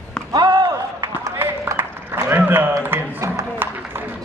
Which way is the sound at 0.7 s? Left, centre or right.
Right.